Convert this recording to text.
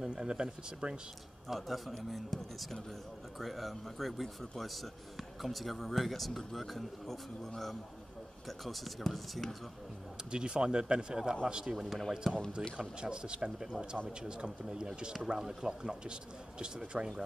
And the benefits it brings? Oh, definitely. I mean, it's going to be a great week for the boys to come together and really get some good work, and hopefully we'll get closer together as a team as well. Did you find the benefit of that last year when you went away to Holland, that you kind of chance to spend a bit more time in each other's company, you know, just around the clock, not just at the training ground?